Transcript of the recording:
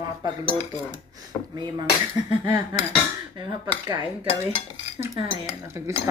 Mga pagluto. May mga pagkain kami. Ayan, oh.